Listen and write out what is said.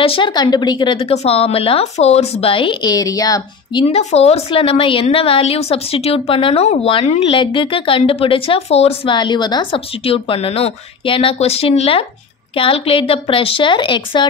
Pressure கண்டுபிடிக்கிறதுக்கு formula force by area. இந்த ஃபோர்ஸில் நம்ம என்ன வேல்யூ சப்ஸ்டிடியூட் பண்ணணும்? ஒன் லெக்குக்கு கண்டுபிடிச்ச ஃபோர்ஸ் வேல்யூவை தான் சப்ஸ்டிடியூட் பண்ணணும். ஏன்னா கொஸ்டினில் calculate the pressure exert.